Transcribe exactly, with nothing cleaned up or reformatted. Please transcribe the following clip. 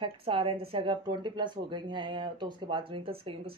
Effects आ रहे हैं। जैसे अगर आप ट्वेंटी प्लस हो गई हैं तो उसके बाद रिंकल्स कईयों के।